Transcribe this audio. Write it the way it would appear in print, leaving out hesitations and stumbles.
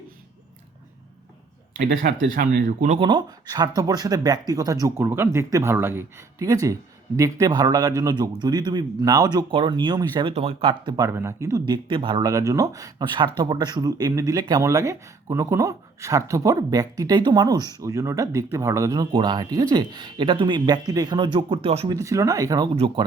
এটা স্বার্থের সামনে এসে কোনো কোনো স্বার্থপরের সাথে ব্যক্তি কথা যোগ করবো, কারণ দেখতে ভালো লাগে, ঠিক আছে? দেখতে ভালো লাগার জন্য যোগ। যদি তুমি নাও যোগ করো, নিয়ম হিসাবে তোমাকে কাটতে পারবে না, কিন্তু দেখতে ভালো লাগার জন্য, কারণ স্বার্থপরটা শুধু এমনি দিলে কেমন লাগে, কোনো কোনো স্বার্থপর ব্যক্তিটাই তো মানুষ, ওই জন্য ওটা দেখতে ভালো লাগার জন্য করা হয়, ঠিক আছে? এটা তুমি ব্যক্তিটা এখানেও যোগ করতে অসুবিধা ছিল না, এখানেও যোগ করা।